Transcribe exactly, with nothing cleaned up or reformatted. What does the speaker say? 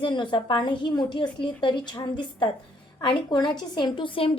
सीझननुसार पानं ही मोठी असली तरी छान दिसतात आणि कोणाची same to same.